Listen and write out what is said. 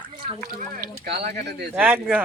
কালা কাটে দিয়েছে।